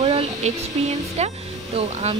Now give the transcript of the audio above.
Overall এক্সপিরিয়েন্সটা। তো।